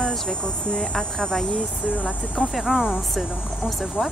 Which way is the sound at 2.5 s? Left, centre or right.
Centre.